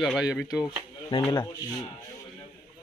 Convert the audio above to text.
भाई अभी तो नहीं मिला।